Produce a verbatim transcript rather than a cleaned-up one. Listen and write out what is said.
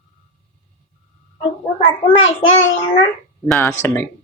ফাতিমা এসে না। না, আসে নাই।